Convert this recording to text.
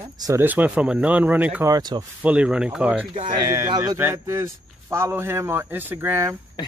So this went from a non-running car to a fully running car. I want you guys, if you all looking at this, follow him on Instagram.